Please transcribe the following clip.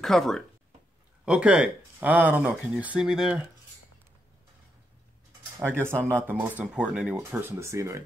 Cover it. Okay, I don't know. Can you see me there? I guess I'm not the most important person to see anyway.